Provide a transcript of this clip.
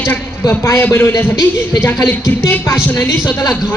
पाया बनवण्यासाठी त्याच्या खाली कित्येक पाषाणांनी स्वतःला.